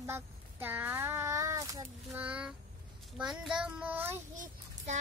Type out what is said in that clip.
ಭಕ್ತ ಸದ್ಮ ಬಂದ ಮೋಹಿತ.